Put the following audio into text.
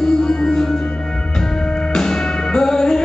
But